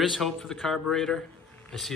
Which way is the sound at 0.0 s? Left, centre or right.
Centre.